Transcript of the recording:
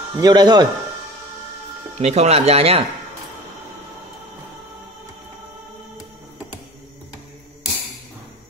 Nhiêu đây thôi. Mình không làm dài nhá.